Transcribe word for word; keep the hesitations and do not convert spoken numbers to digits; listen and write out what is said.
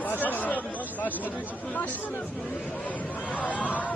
Başkanım. Başkanım.